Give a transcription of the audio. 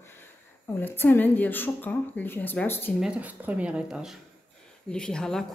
اولا الثمن ديال الشقة اللي فيها 67 متر في ال premier étage، اللي فيها la.